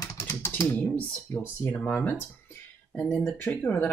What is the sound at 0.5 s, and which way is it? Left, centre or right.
Speech, left.